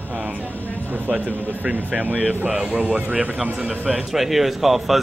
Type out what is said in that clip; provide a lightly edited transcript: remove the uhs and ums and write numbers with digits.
Reflective of the Freeman family if World War III ever comes into effect. This right here is called Fuzz.